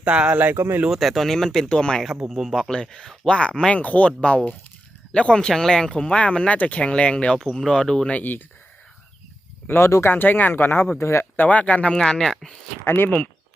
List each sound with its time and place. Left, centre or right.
0.0 s speech: centre
0.5 s speech: right
0.9 s speech: centre
2.3 s speech: centre
8.1 s speech: left
9.6 s speech: left
10.9 s speech: left
11.3 s speech: left
11.9 s speech: centre
12.8 s speech: left